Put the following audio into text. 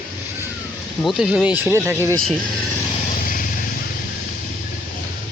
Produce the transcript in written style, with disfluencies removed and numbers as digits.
ভূত এফএমই শুনে থাকি বেশি।